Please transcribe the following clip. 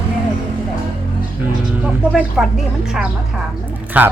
แม่เลยจะได้ อืม บ่แม่นฝันนี่มันขามมาถามมัน ครับ